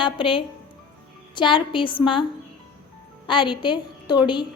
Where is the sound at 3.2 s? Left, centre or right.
Centre.